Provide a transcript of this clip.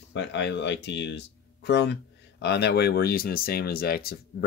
But I like to use Chrome. And that way we're using the same exact